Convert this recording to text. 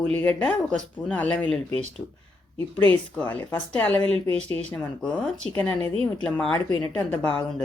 ఉల్లిగడ్డ, ఒక స్పూను అల్లం వెల్లుల్లి పేస్టు ఇప్పుడు వేసుకోవాలి. ఫస్ట్ అల్లం వెల్లుల్లి పేస్ట్ వేసినాం అనుకో, చికెన్ అనేది ఇట్లా మాడిపోయినట్టు అంత బాగుండదు.